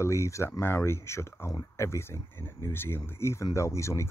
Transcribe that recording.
Believes that Maori should own everything in New Zealand, even though he's only